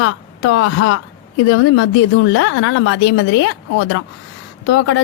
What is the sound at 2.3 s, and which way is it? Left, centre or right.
A woman's voice, left.